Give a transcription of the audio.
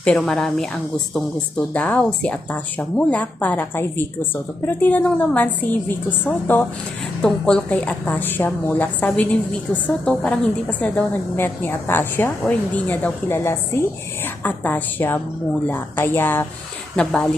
Pero marami ang gustong-gusto daw si Atasha Muhlach para kay Vico Sotto. Pero tinanong naman si Vico Sotto tungkol kay Atasha Muhlach. Sabi ni Vico Sotto, parang hindi pa sila daw nag-met ni Atasha or hindi niya daw kilala si Atasha Muhlach. Kaya nabalik.